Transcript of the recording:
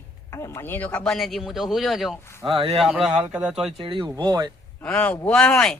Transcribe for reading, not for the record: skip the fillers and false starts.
હવે મને તો ખબર નથી, હું તો હુજો છું. હા, એ આપણે હાલ કદાચ હોય ચેડી ઊભો હોય. હા, ઉભો હોય.